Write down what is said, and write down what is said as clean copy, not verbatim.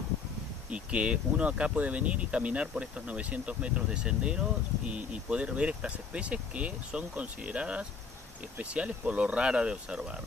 Y que uno acá puede venir y caminar por estos 900 metros de senderos y poder ver estas especies que son consideradas especiales por lo rara de observar.